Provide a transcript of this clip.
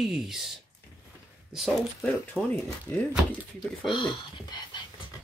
Jeez. The soles, they look tiny. Yeah, you got your phone there. Oh, they're perfect.